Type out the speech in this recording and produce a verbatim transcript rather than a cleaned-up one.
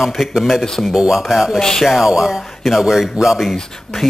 And pick the medicine ball up out yeah, the shower, yeah. you know, where he'd rub his